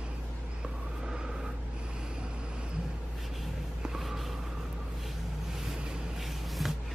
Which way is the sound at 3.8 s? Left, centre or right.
Centre.